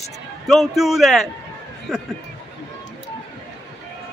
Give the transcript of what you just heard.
Don't do that.